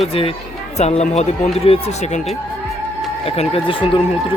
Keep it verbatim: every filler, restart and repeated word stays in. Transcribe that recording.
যে চালনা মহাদেব মন্দির রয়েছে সেখানটায়। এখানকার যে সুন্দর মুহূর্ত।